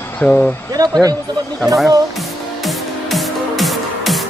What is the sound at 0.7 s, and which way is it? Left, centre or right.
Speech, right.